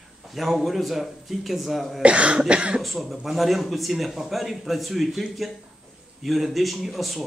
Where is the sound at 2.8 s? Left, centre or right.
Centre.